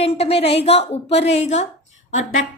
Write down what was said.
में रहेगा, ऊपर रहेगा, और बैक।